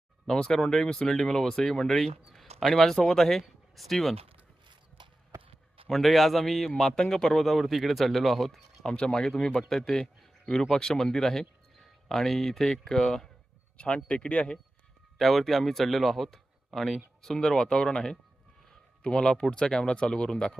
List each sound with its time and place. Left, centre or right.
0.3 s speech: centre
5.9 s speech: centre
13.7 s speech: left
15.2 s speech: centre